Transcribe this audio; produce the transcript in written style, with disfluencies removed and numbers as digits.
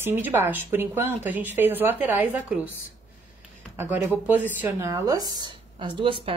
Cima e de baixo. Por enquanto, a gente fez as laterais da cruz. Agora, eu vou posicioná-las, as duas